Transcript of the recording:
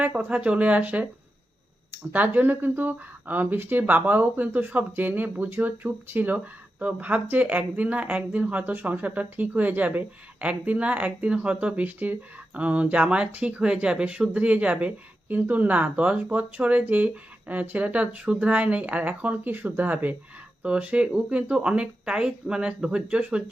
কথা চলে আসে। তার জন্য কিন্তু বৃষ্টির বাবাও কিন্তু সব জেনে বুঝেও চুপ ছিল। তো ভাবছে একদিন না একদিন হয়তো সংসারটা ঠিক হয়ে যাবে, একদিন না একদিন হয়তো বৃষ্টির জামাই ঠিক হয়ে যাবে, শুধরিয়ে যাবে। কিন্তু না, 10 বছরে যেই ছেলেটা শুধরায় নেই, আর এখন কি শুধরাবে? তো ও কিন্তু অনেকটাই মানে ধৈর্য সহ্য।